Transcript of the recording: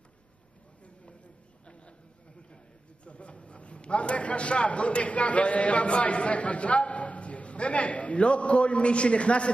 מה זה חשד? הוא נכנס אצלי בבית, זה חשד? באמת. לא כל מי שנכנס.